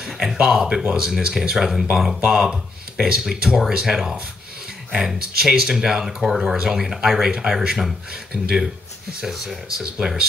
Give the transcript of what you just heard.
And Bob, it was in this case, rather than Bono, Bob basically tore his head off and chased him down the corridor as only an irate Irishman can do, says Blair.